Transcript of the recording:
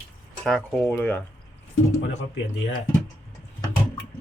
Charcoal เลยเหรอ เพราะแล้วเขาเปลี่ยนดีได้